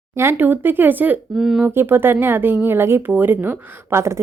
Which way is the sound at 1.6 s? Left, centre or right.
Right.